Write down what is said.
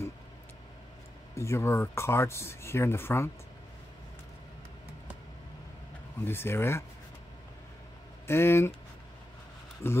Your cards here in the front on this area, and